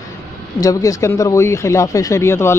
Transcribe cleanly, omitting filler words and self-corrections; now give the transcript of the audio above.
जबकि इसके अंदर वही ख़िलाफ़ शरीयत वाला।